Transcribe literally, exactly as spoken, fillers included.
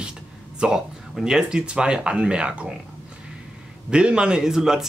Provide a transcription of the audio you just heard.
So, und jetzt die zwei Anmerkungen. Will man eine Isolation